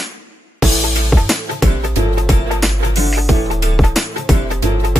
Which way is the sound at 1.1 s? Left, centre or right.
Centre.